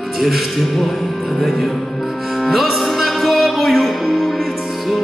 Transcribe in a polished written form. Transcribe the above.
Где ж ты, мой огонек, но знакомую улицу?